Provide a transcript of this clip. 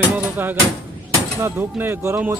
Famous होता है guys. इतना धूप नहीं, गर्म हो।